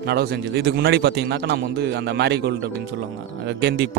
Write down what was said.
நடவு செஞ்சது. இதுக்கு முன்னாடி பார்த்தீங்கன்னாக்கா நம்ம வந்து அந்த மேரிகோல்டு அப்படின்னு சொல்லுவாங்க, அந்த கெந்தி பூ.